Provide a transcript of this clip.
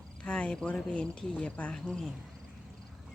ถ่ายบริเวณตี้ป่าแห้ง